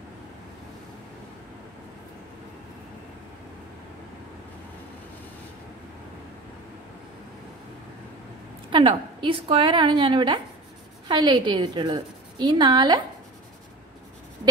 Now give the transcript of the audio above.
കണ്ടോ, ഈ സ്ക്വയറാണ് ഞാനിവിടെ ഹൈലൈറ്റ് ചെയ്തിട്ടുള്ളത്. ഈ 4.